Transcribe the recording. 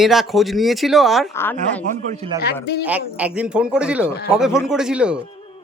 এরা খোঁজ নিয়েছিল আর? হ্যাঁ, আর নেয়নি। ফোন করেছিল একবার। একদিন ফোন করেছিল? কবে ফোন করেছিল?